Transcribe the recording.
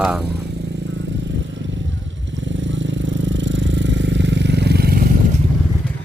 Ang.